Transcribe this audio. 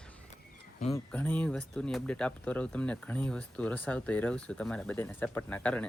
હું ઘણી વસ્તુની અપડેટ આપતો રહું, તમને ઘણી વસ્તુ રસાવતો રહું છું તમારા બધાના સપોર્ટના કારણે.